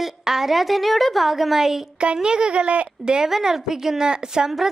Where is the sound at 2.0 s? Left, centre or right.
Right.